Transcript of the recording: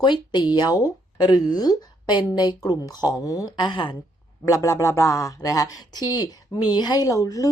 ก๋วยเตี๋ยว หรือเป็นในกลุ่มของอาหาร blah blah blah blah นะคะที่มีให้เราเ